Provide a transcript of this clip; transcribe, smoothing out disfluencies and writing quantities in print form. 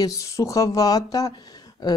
Суховато.